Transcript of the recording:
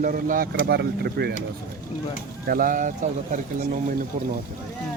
11-12 litre पिळ्याला वासरू आहे. त्याला 14 तारखेला 9 महिने पूर्ण होते.